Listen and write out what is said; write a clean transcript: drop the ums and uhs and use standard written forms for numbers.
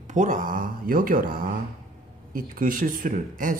보라, 여겨라. 그 실수를 as.